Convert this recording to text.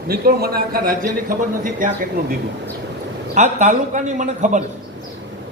મિત્રો, મને આખા રાજ્યની ખબર નથી ક્યાં કેટલું દીધું. આ તાલુકાની મને ખબર છે.